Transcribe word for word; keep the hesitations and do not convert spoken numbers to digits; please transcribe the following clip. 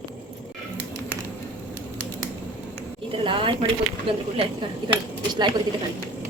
ಈ ಥರ ಲಾಯ್ಕ್ ಮಾಡಿ ಬಂದ ಕೂಡಲೇ ಈ ಕಡೆ ಎಷ್ಟು ಲಾಯ್ಕ್ ಬದುಕಿದೆ ಕಾಣಿ.